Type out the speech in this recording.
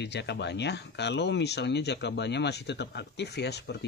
Jakabanya. Kalau misalnya jakabanya masih tetap aktif ya seperti